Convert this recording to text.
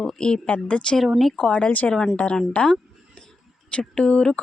ఈ పెద్ద చెరువుని కోడల చెరువు అంటారంట. చుట్టూరు.